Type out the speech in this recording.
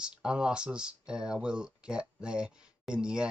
and lasses. I will get there in the end.